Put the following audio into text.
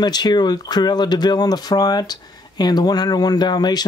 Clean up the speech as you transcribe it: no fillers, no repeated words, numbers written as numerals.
Image here with Cruella de Vil on the front and the 101 Dalmatians.